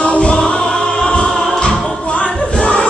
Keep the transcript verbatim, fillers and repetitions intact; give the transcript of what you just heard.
Wonderful.